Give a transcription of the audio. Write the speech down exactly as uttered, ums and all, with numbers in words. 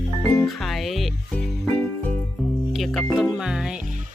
ขาย เกี่ยวกับต้นไม้